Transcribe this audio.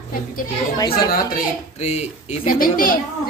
Isa na, 3, 3, 80. 70.